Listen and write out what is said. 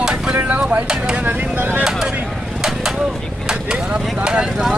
एक प्लेट लगाओ भाई।